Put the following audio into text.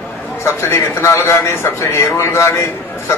subsidy విత్తనాలు కానీ, subsidy ఎరువులు కానీ,